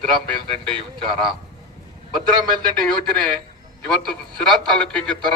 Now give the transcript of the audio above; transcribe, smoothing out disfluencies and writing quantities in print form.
ಭದ್ರಾ ಮೇಲ್ದಂಡೆ ವಿಚಾರ, ಭದ್ರಾ ಮೇಲ್ದಂಡೆ ಯೋಜನೆ ಇವತ್ತು ಸಿರಾ ತಾಲೂಕಿಗೆ.